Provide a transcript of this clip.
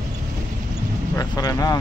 Vai frenando.